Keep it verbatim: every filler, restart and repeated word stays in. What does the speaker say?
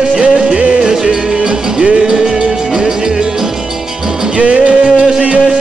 Yes, yes, yes, yes, yes, yes, yes, yes.